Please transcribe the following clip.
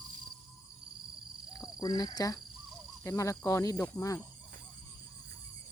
ขอบคุณนะจ๊ะ แต่มะละกอนี่ดกมาก